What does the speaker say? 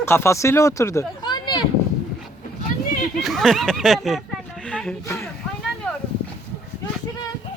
Kafasıyla oturdu. Anne. Anne. Oynamayacağım ben seninle. Ben gidiyorum. Oynamıyorum. Görüşürüz.